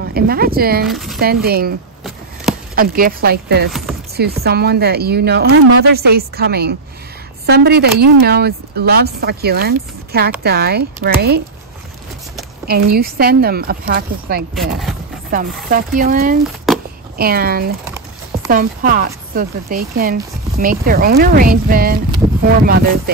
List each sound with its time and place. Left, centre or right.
0.0 s speech: right
0.8 s speech: centre
1.2 s speech: right
2.7 s speech: right
12.6 s speech: right
14.5 s speech: centre
15.3 s speech: right
16.7 s a sound: centre
17.2 s speech: right